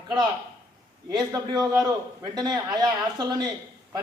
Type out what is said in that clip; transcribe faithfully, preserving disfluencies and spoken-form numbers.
అక్కడ ఏఎస్డబ్ల్యూఓ గారు వెంటనే ఆయా హాస్టళ్ళని.